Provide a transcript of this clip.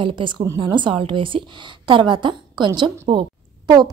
కలిపేసుకుంటున్నాను salt వేసి. తర్వాత కొంచెం పోపు.